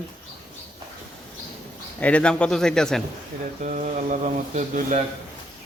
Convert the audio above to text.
এটার দাম কত চাইতেছেন? এটা তো আল্লাহর রহমতে 2 লাখ।